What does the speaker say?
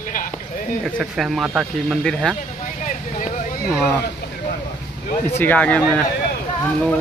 देख सकते हैं माता की मंदिर है और इसी के आगे में हम लोग।